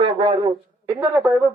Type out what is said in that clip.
వారు ఇందరు బైబిల్.